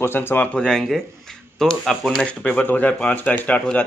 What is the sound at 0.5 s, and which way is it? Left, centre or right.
Speech, centre.